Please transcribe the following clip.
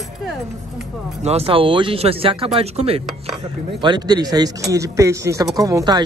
Estamos com fome. Nossa, hoje a gente vai se acabar de comer. Olha que delícia, a isquinha de peixe, a gente tava com vontade.